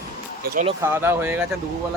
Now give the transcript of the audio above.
তো চলো, খাওয়া দাওয়া হয়ে গেছে দুপুরবেলা।